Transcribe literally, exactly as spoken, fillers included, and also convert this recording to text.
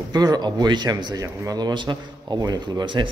Bir обои ekanmiz ekan, hurmatli obunachilar, обои ni qilib bersangiz.